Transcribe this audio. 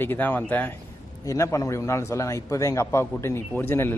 தான் வந்தேன். என்ன பண்ண முடியும் உன்னாலும் சொல்ல. நான் இப்போவே எங்கள் அப்பா கூப்பிட்டு நீ ஒரிஜினல்.